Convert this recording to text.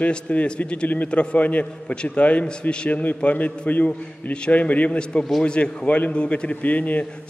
Шествие, святителю Митрофане, почитаем священную память твою, величаем ревность по Бозе, хвалим долготерпение.